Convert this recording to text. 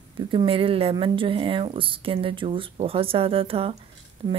क्योंकि मेरे लेमन जो हैं उसके अंदर जूस बहुत ज़्यादा था, तो मैं।